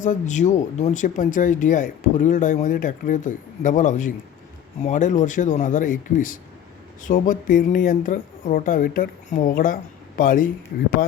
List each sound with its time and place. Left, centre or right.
0.0 s speech: left